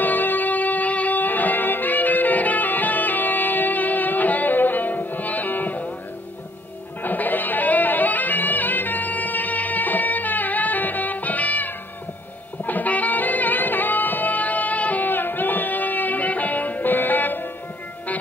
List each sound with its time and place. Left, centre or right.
0.0 s music: left
7.0 s music: left